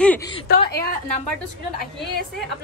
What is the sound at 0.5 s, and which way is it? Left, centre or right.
Speech, left.